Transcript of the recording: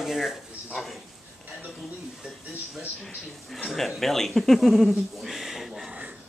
Get her. Look at that belly.